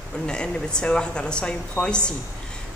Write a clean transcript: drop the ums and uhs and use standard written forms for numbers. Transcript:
قلنا N بتساوي 1 على sine phi C.